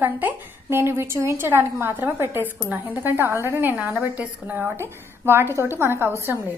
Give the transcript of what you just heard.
అంటే నేను ఇవి చూపించడానికి మాత్రమే పెట్టేసుకున్నా, ఎందుకంటే ఆల్రెడీ నేను నానబెట్టేసుకున్నా కాబట్టి వాటితోటి మనకు అవసరం లేదు.